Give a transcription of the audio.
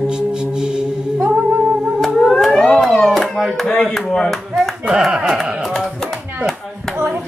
Oh my God. Thank you, boy. Very nice. Very nice. Oh, I have